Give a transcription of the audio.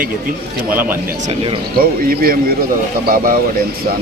घेतील ते मला मान्य आहे. भाऊ, EVM विरोधात आता बाबा आव्हाड यांचं.